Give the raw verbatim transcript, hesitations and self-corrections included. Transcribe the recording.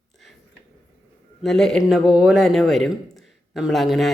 നല്ല എണ്ണ പോലെ തന്നെ വരും നമ്മളങ്ങനെ.